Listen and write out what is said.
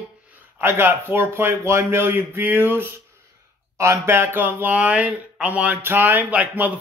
I got 4.1 million views. I'm back online. I'm on time like mother.